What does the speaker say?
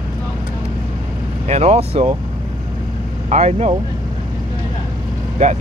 And also, I know that